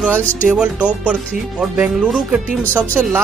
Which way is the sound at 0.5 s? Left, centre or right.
Right.